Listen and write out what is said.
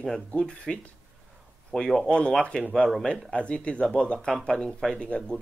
A good fit for your own work environment as it is about the company finding a good